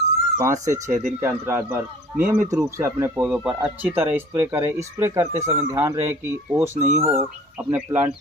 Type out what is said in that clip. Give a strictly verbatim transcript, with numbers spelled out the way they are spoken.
पाँच से छः दिन के अंतराल पर नियमित रूप से अपने पौधों पर अच्छी तरह स्प्रे करें। स्प्रे करते समय ध्यान रहे कि ओस नहीं हो अपने प्लांट।